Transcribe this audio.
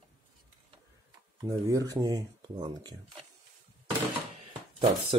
На верхней планке. Так,